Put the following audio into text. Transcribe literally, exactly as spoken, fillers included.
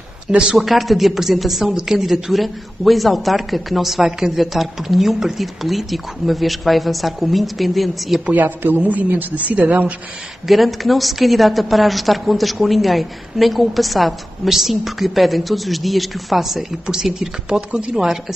Na sua carta de apresentação de candidatura, o ex-autarca, que não se vai candidatar por nenhum partido político, uma vez que vai avançar como independente e apoiado pelo Movimento de Cidadãos, garante que não se candidata para ajustar contas com ninguém, nem com o passado, mas sim porque lhe pedem todos os dias que o faça e por sentir que pode continuar a